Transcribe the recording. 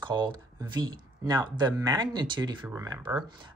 called V. Now, the magnitude, if you remember,